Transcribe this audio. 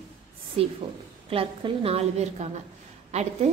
C4. கிளர்க்கில் 4 பேர் இருக்காங்க. அடுத்து.